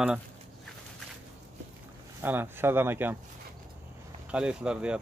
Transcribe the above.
Ana. Ana sazan ekan. Qalaysizlar deyapti.